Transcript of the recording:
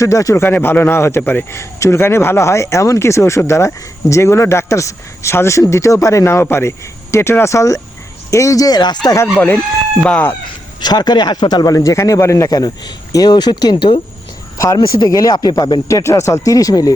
দ্বারা চুলকানি ভালো না হতে পারে। চুলকানি ভালো হয় এমন কিছু ওষুধ দ্বারা যেগুলো ডাক্তার সাজেশন দিতেও পারে নাও পারে। টেট্রাসল, এই যে রাস্তাঘাট বলেন বা সরকারি হাসপাতাল বলেন, যেখানে বলেন না কেন, এই ওষুধ কিন্তু ফার্মেসিতে গেলে আপনি পাবেন। টেট্রাসল 30 মিলি।